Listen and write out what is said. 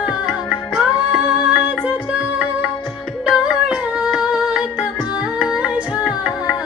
आज तू डोळ्यात माझ्या.